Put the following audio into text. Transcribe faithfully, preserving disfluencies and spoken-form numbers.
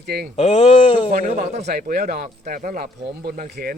ริง เออ ๆ ทุกคนก็บอกต้องใส่ปุ๋ยเอาดอก แต่สำหรับผมบุญบางเขน